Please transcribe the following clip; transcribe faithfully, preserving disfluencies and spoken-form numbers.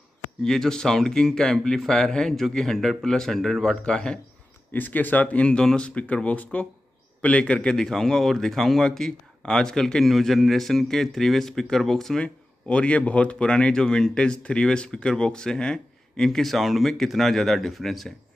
ये जो sound king का एम्पलीफायर है जो कि hundred plus hundred वाट का है, इसके साथ इन दोनों स्पीकर बॉक्स को प्ले करके दिखाऊंगा और दिखाऊंगा कि आजकल के न्यू जनरेशन के three way speaker box में और ये बहुत पुराने जो vintage three way speaker box हैं इनकी साउंड में कितना ज़्यादा डिफरेंस है।